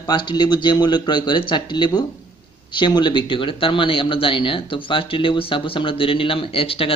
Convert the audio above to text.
পাঁচটি লেবু যে মূল্যে ক্রয় করে, চারটি লেবু সে মূল্যে বিক্রি করে, তার মানে আমরা জানি না। তো পাঁচটি লেবু সাপোজ আমরা ধরে নিলাম এক্স টাকা।